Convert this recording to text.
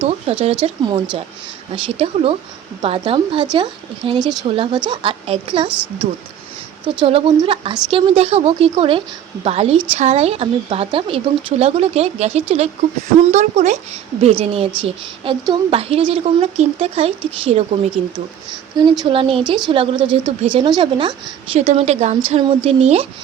সচরাচর মন চায়, আর সেটা হলো বাদাম ভাজা, এখানে নিয়েছি ছোলা ভাজা আর এক গ্লাস দুধ। তো চলো বন্ধুরা, আজকে আমি দেখাবো কি করে বালি ছাড়াই আমি বাদাম এবং ছোলাগুলোকে গ্যাসের চুলায় খুব সুন্দর করে ভেজে নিয়েছি। একদম বাহিরে যেরকম আমরা কিনতে খাই ঠিক সেরকমই কিন্তু। এখানে ছোলা নিয়েছি, ছোলাগুলো তো যেহেতু ভেজানো যাবে না সেহেতু আমি একটা গামছার মধ্যে নিয়ে।